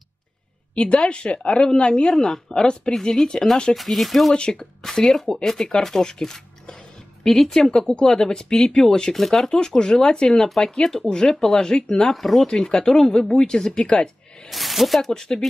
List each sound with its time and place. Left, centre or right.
0.7 s a woman's voice: left
2.0 s speech: centre
2.5 s a woman's voice: left
3.7 s speech: centre
4.3 s a woman's voice: centre
9.1 s speech: centre
9.5 s a woman's voice: centre
10.5 s speech: centre
12.4 s speech: centre
14.5 s speech: centre
15.0 s speech: centre